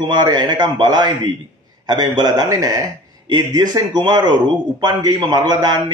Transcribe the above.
කුමාරයා එනකම් බලා ඉඳීවි. හැබැයි උඹලා දන්නේ නෑ ඒ දියසෙන් කුමාරවරු උපන් ගෙයිම මරලා දාන්නේ.